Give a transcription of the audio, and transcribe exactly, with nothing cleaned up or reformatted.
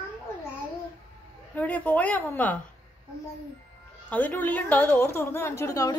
എവിടെയാ പോയാ അമ്മമ്മ? അതിന്റെ ഉള്ളിലുണ്ടോ? അത് ഡോർ തുറന്ന് കാണിച്ചു കൊടുക്കാം അവിടെ.